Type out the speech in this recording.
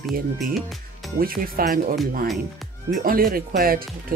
Airbnb, which we find online. We only required to